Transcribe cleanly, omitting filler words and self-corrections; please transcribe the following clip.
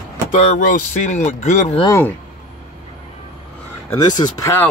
Third row seating with good room. And this is power.